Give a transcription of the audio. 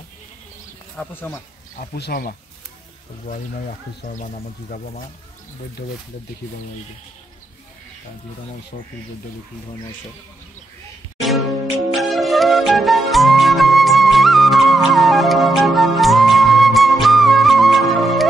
আপু শৰ্মা। আপু শৰ্মা, বোৱাৰী মাৰি আপু শৰ্মা নামত জিকাব। আমাৰ বৈদ্যবাৰী ফিল্ডত দেখিব নোৱাৰিব, কাৰণ যিহেতু আমাৰ ওচৰৰ ফিল্ড বৈদ্যবাৰী ফিল্ড ধৰ্মৰ ওচৰত।